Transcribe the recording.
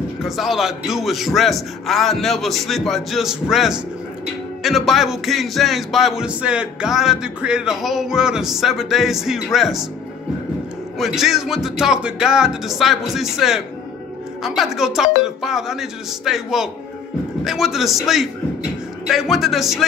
Because all I do is rest. I never sleep, I just rest. In the Bible, King James Bible, it said, God after created the whole world in 7 days, he rests. When Jesus went to talk to God, the disciples, he said, I'm about to go talk to the Father. I need you to stay woke. They went to the sleep. They went to the sleep.